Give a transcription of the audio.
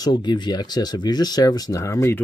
Also gives you access, if you're just servicing the hammer, you